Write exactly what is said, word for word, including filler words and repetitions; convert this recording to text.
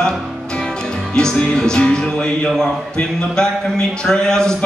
You see, there's usually a lump in the back of me trousers.